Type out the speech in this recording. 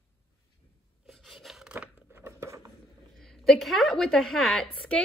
The cat with a hat